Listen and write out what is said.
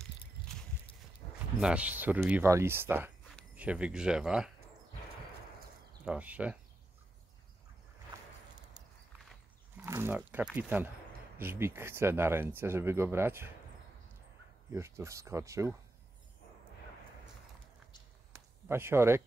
Nasz survivalista się wygrzewa. Proszę. No, kapitan Żbik chce na ręce, żeby go brać. Już tu wskoczył. Basiorek.